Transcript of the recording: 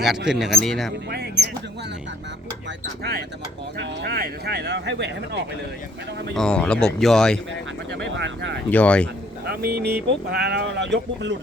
งัดขึ้นอย่างนี้นะครับ ไว้อย่างเงี้ย พูดถึงว่าเราตัดมาปุ๊บใบตัด ใช่ มันจะมากอง ใช่ใช่แล้วให้แหวะให้มันออกไปเลยไม่ต้องให้มัน อ๋อระบบยอย มันจะไม่พันใช่ ยอย เรามีปุ๊บพอเรายกปุ๊บมันหลุด